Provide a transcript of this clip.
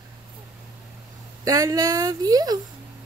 I love you.